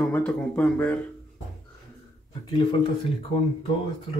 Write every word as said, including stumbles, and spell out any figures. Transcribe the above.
Momento, como pueden ver, aquí le falta silicón, todo esto.